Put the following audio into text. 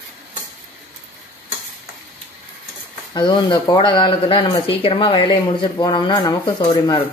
அதுவும் இந்த கோடை காலத்தில் நம்ம சீக்கிரமாக வேலையை முடிச்சுட்டு போனோம்னா நமக்கும் சௌகரியமாக இருக்கும்.